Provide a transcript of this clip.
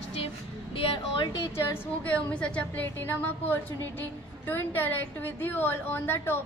Dear all teachers who gave me such a platinum opportunity to interact with you all on the topic.